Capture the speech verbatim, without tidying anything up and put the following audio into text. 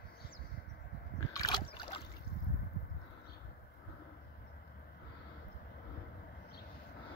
(no speech)